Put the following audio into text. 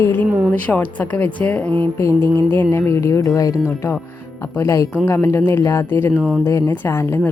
Daily 3 ഷോർട്സൊക്കെ വെച്ച് പെയിൻറ്റിങ്ങിന്റെ തന്നെ video ഇടുമായിരുന്നു കേട്ടോ. അപ്പോൾ ലൈക്കും കമൻറ്റൊന്നും ഇല്ലാതിരുന്നതുകൊണ്ട് തന്നെ ചാനൽ.